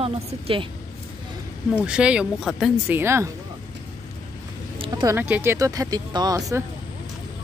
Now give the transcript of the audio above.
Nó sẽ chè mù xe có một khó tên gì nữa. Thôi nó chế chế tôi thấy tịt to xí.